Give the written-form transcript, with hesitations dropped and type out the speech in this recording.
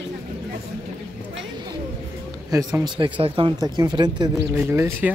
Estamos exactamente aquí enfrente de la iglesia.